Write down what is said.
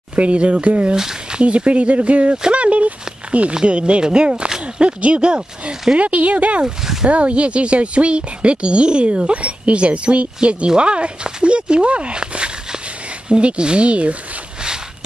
Pretty little girl. You's a pretty little girl. Come on, baby. You're a good little girl. Look at you go. Look at you go. Oh, yes, you're so sweet. Look at you. You're so sweet. Yes, you are. Yes, you are. Look at you.